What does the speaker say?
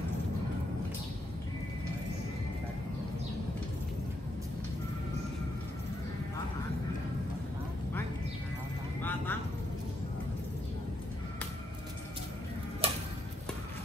Mấy? 3-8.